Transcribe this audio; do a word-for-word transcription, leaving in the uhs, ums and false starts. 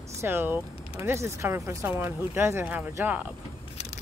So, and this is coming from someone who doesn't have a job.